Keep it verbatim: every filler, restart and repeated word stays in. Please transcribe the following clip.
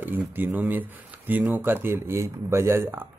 इन तीनों में तीनों का तेल ये बजाज।